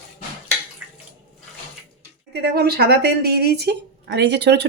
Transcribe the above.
দেখো আমি সাদা তেল দিয়ে দিয়েছি, আর এই যে ছোটো ছোটো।